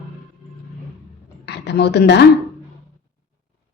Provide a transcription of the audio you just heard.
అర్థమవుతుందా?